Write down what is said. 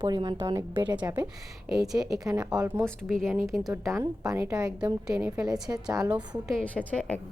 পরিমাণটা অনেক বেড়ে যাবে। এই যে এখানে অলমোস্ট বিরিয়ানি কিন্তু ডান, পানিটা একদম টেনে ফেলেছে, চালও ফুটে এসেছে।